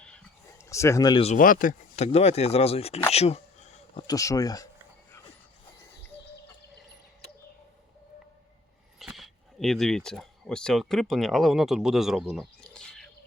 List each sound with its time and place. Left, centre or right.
0.0 s speech: centre; by 3.0 s left
3.1 s a sound: left
4.0 s speech: centre
9.0 s speech: centre